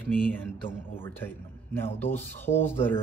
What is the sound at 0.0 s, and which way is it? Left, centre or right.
Speech, centre.